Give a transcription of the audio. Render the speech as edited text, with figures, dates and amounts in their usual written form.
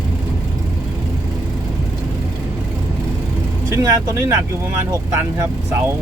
ชิ้นงานตัวนี้หนักอยู่ประมาณ 6 ตันครับ เสา